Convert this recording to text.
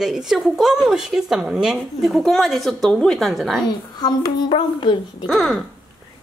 一応ここはもう弾けてたもんね。で、ここまでちょっと覚えたんじゃない？うん、半分半分できる。うん。